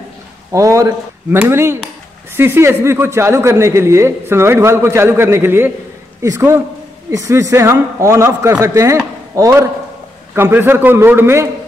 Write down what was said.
और manually CCSB को चालू करने के लिए, सोलेनॉइड वाल्व को चालू करने के लिए इसको इस स्विच से हम ऑन ऑफ कर सकते हैं और कंप्रेसर को लोड में।